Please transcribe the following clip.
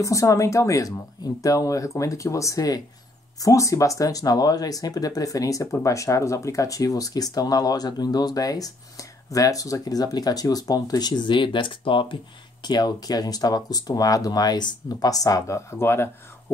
O funcionamento é o mesmo, então eu recomendo que você fuce bastante na loja e sempre dê preferência por baixar os aplicativos que estão na loja do Windows 10 versus aqueles aplicativos .exe, desktop, que é o que a gente estava acostumado mais no passado. Agora,